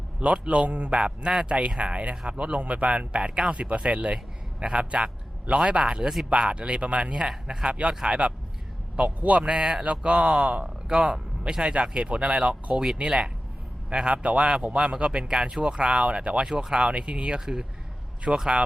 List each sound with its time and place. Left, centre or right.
0.2 s a man's voice: right